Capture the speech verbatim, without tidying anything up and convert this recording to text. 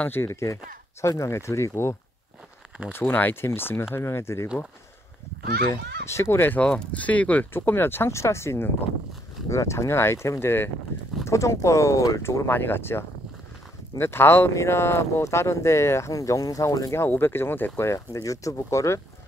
이렇게 설명해 드리고, 뭐 좋은 아이템 있으면 설명해 드리고, 이제 시골에서 수익을 조금이라도 창출할 수 있는 거. 그래서 작년 아이템은 이제 토종벌 쪽으로 많이 갔죠. 근데 다음이나 뭐 다른 데 한 영상 올린 게 한 오백 개 정도 될 거예요. 근데 유튜브 거를